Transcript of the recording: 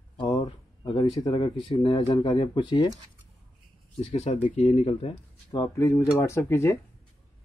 और अगर इसी तरह का किसी नया जानकारी आपको चाहिए, इसके साथ देखिए ये निकलता है, तो आप प्लीज़ मुझे व्हाट्सअप कीजिए।